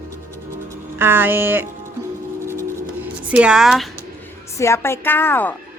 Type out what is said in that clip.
เสียไปเก้า